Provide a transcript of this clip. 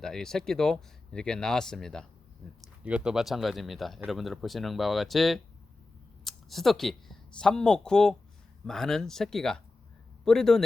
이 새끼도 이렇게 나왔습니다. 이것도 마찬가지입니다. 여러분들 보시는 바와 같이 스토키 삽목 후 많은 새끼가 뿌리도.